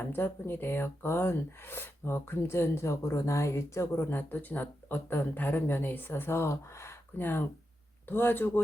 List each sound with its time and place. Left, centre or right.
0.0 s speech: left